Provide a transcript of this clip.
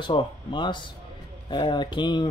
Pessoal, mas quem